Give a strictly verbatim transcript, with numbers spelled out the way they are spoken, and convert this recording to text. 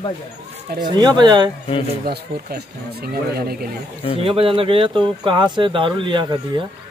सिंगा बजाए सिंगा बजाने के लिए। सिंगा बजाने गया तो कहाँ से दारू लिया कर दिया।